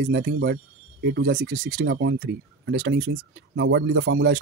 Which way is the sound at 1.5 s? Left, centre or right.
Right.